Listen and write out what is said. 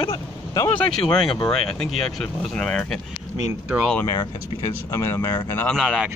That one's actually wearing a beret. I think he actually was an American. I mean, they're all Americans because I'm an American. I'm not actually.